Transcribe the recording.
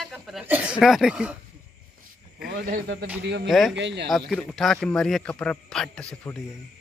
वो देखता तो वीडियो मिल गई। आपकी उठा के मरिए कपड़ा फट से फूट जाई।